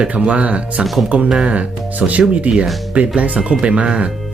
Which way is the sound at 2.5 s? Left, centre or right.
Right.